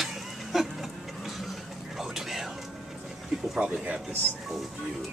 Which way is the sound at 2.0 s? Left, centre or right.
Centre.